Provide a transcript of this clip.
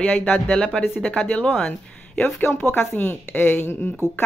E a idade dela é parecida com a de Eloane. Eu fiquei um pouco assim, encucada.